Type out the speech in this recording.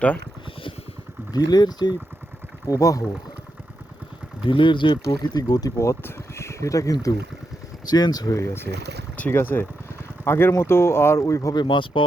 বিলের যেই প্রবাহ, বিলের যে প্রকৃতি গতিপথ, সেটা কিন্তু চেঞ্জ হয়ে গেছে, ঠিক আছে। আগের মতো আর ওইভাবে মাছ পাওয়া।